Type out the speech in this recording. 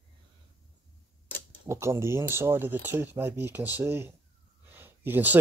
Look on the inside of the tooth, maybe you can see. You can see.